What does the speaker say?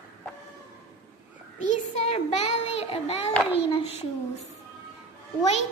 These are ballerina shoes. White.